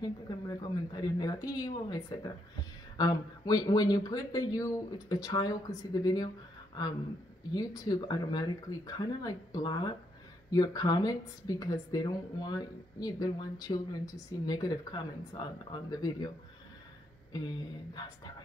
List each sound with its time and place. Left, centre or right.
0.0 s a woman's voice: centre
17.3 s a woman's voice: centre